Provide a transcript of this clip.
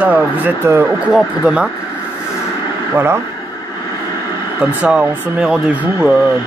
Vous êtes au courant pour demain. Voilà. Comme ça, on se met rendez-vous.